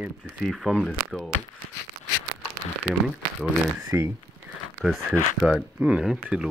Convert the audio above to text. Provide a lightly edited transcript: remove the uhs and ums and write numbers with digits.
To see from this dog, you feel me? So we're gonna see, because he's got, you know, it's a little.